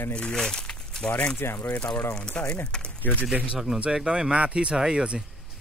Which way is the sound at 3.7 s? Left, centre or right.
Right.